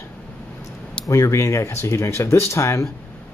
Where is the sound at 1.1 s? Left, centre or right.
Left.